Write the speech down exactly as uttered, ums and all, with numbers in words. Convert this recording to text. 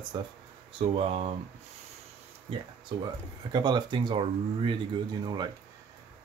Stuff. So um, yeah, so uh, a couple of things are really good, you know, like.